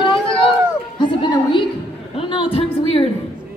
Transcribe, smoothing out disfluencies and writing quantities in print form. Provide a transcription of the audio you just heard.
Has it been a week? I don't know, time's weird.